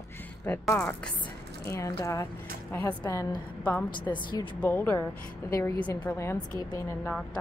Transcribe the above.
But rocks, and my husband bumped this huge boulder that they were using for landscaping and knocked